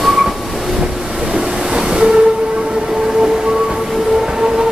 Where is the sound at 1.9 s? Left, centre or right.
Right.